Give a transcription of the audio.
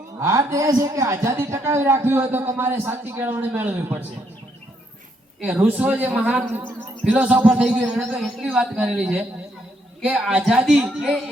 વાત એ છે કે આઝાદી ટકાવી રાખવી હોય તો તમારે શાંતિ કેળવણી મેળવવી પડશે. એ રૂસો જે મહાન ફિલોસોફર થઈ ગયો, એણે તો એટલી વાત કરેલી છે કે આઝાદી એ